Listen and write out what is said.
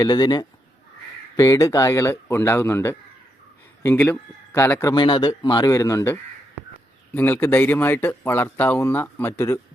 ചിലതിന് പേട് കായകൾ ഉണ്ടാകുന്നുണ്ട്. എങ്കിലും കാലക്രമേണ അത് മാറി വരുന്നുണ്ട്. നിങ്ങൾക്ക് ധൈര്യമായിട്ട് വളർത്താവുന്ന മറ്റൊരു